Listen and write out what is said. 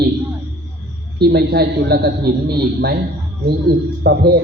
อีก ที่ไม่ใช่จุลกฐินมีอีกไหม มีอีกประเภท